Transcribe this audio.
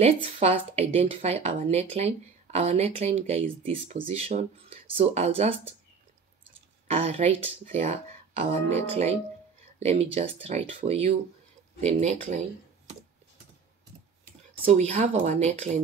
Let's first identify our neckline. Our neckline, guys, this position. So I'll just write there our neckline. Let me just write for you the neckline. So we have our neckline.